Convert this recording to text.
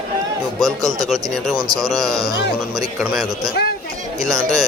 ನೀವು ಬಲ್ಕಲ್ಲಿ ತಗೊಳ್ತೀನಿ ಅಂದರೆ 1,000 ಒಂದೊಂದು ಮರಿ ಕಡಿಮೆ ಆಗುತ್ತೆ. ಇಲ್ಲ ಅಂದರೆ.